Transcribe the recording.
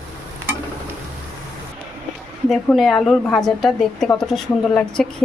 দেখুন এই আলুর ভাজাটা দেখতে কতটা সুন্দর লাগছে।